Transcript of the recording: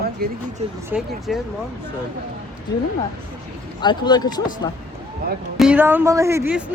Geri gideceğiz, içeri gireceğiz, mal mısın? Girelim mi? Ayakkabıları kaçırmasınlar. Nidan bana hediyesini.